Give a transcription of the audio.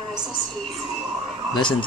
Listen.